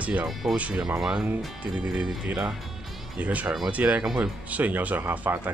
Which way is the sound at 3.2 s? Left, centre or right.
Right.